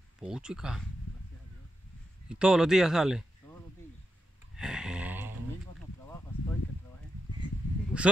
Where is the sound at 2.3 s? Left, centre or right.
Centre.